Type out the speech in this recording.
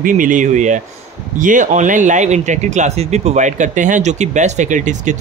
भी मिली हुई है। ये online live interactive classes भी प्रोवाइड करते हैं जो कि बेस्ट फैकल्टीज़ के।